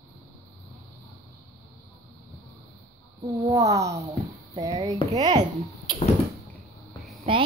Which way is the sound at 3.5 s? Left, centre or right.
Centre.